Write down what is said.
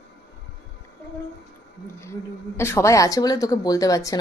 সবাই আছে বলে তোকে বলতে পারছে না।